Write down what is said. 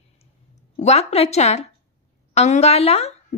वाक्प्रचार अंगाला.